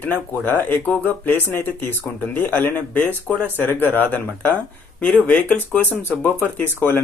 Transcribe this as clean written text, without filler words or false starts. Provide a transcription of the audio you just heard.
కూడా ఎక్కువగా ప్లేస్ అయితే తీసుకుంటుంది. అలానే బేస్ కూడా సరిగ్గా రాదనమాట. మీరు వెహికల్స్ కోసం సబ్ ఊఫర్ తీసుకోవాలని.